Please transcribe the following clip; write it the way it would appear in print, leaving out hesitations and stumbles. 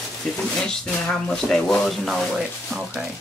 If you're interested in how much they was, you know what? Okay.